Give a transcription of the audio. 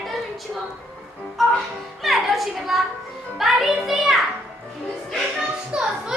Тоже ничего. О, моя дочь умерла. Полиция! Ты слышал, что?